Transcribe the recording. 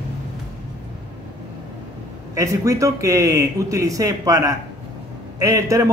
El circuito que utilicé para el termo.